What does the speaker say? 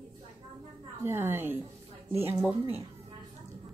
Rồi, đi ăn bún nè.